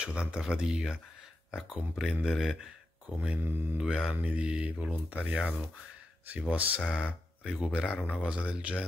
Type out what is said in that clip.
Tanta fatica a comprendere come in 2 anni di volontariato si possa recuperare una cosa del genere.